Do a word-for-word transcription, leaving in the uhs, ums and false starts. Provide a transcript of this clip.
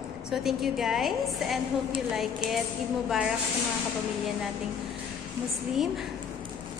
So thank you guys and hope you like it. Eid Mubarak sa mga kapamilya nating Muslim.